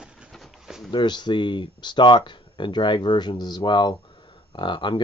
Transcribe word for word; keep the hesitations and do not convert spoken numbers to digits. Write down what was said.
There's the stock and drag versions as well. Uh, I'm